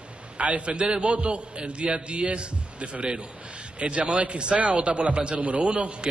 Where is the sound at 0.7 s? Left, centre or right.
Right.